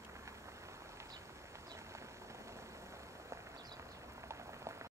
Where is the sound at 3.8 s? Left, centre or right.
Right.